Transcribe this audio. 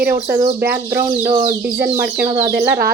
ಸೀರೆ ಉಡ್ಸೋದು, back ground design ಮಾಡ್ಕೊಳೋದು ಅದೆಲ್ಲ.